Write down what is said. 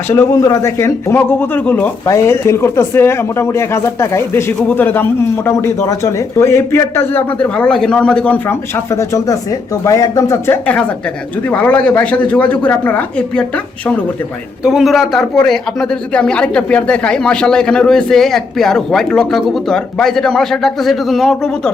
আসলে বন্ধুরা দেখেন, হুমা কবুতরগুলো ভাই সেল করতেছে মোটামুটি 1000 টাকায়, দেশি কবুতরের দাম মোটামুটি ধরা চলে। তো এই পেয়ারটা যদি আপনাদের ভালো লাগে, নর্মালি কনফার্ম 7 ফেদা চলতেছে, তো ভাই একদম চাচ্ছে 1000 টাকা। যদি ভালো লাগে ভাইয়ের সাথে যোগাযোগ করে আপনারা এই পেয়ারটা সংগ্রহ করতে পারেন। তো বন্ধুরা তারপরে আপনাদের যদি আমি আরেকটা পেয়ার দেখাই, মাশাআল্লাহ এখানে রয়েছে এক পেয়ার হোয়াইট লক্ষা কবুতর। ভাই যেটা মালসার ডাকতেছে এটা তো নর কবুতর।